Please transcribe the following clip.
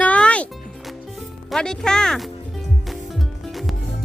น้อย สวัสดีค่ะ